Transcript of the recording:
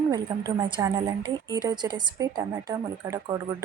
Welcome to my channel అండి. ఈరోజు recipe tomato ములకడ కోడిగుడ్డు.